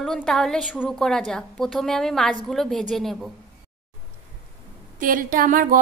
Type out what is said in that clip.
চলুন তাহলে শুরু করা যাক। প্রথমে আমি মাছগুলো ভেজে নেব। তেলটা আমার